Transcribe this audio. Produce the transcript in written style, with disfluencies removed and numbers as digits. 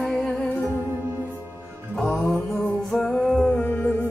All over.